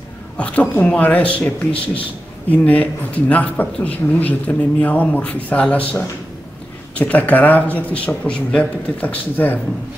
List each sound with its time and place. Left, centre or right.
0.4 s speech: centre
2.5 s speech: left